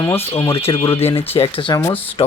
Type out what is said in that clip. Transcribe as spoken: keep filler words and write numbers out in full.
চামচ ও মরিচের গুঁড়ো দিয়ে নিচ্ছি এক চা চামচ।